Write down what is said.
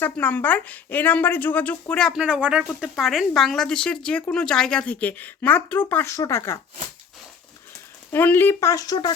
Number, এই নাম্বারে যোগাযোগ করে আপনারা অর্ডার করতে পারেন বাংলাদেশের যে কোনো জায়গা থেকে। মাত্র 500 টাকা, অনলি 500 টাকা।